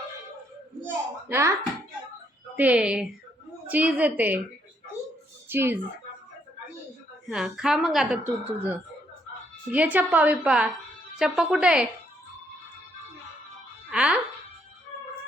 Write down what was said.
हा, ते चीज आहे, ते चीज. हा, खा मग आता तू तुझं. घे चप्पा बिप्पा. चप्पा कुठे आहे? आ?